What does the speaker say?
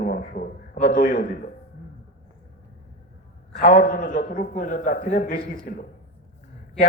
মাংস, আবার দইও দিল। খাওয়ার জন্য যতটুকু প্রয়োজন তার থেকে বেশি ছিল।